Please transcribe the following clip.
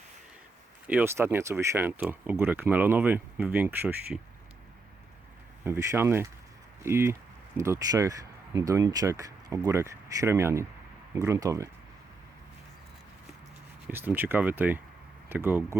I ostatnie, co wysiałem, to ogórek melonowy, w większości wysiany, i do trzech doniczek ogórek śremianin gruntowy. Jestem ciekawy tego ogórka.